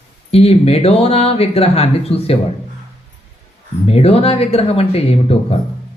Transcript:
ఈ మెడోనా విగ్రహాన్ని చూసేవాడు. మెడోనా విగ్రహం అంటే ఏమిటో కాదు.